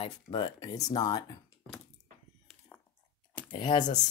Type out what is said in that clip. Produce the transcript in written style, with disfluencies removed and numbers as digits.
But it's not. It has a